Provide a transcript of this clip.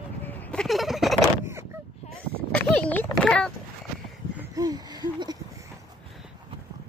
You go.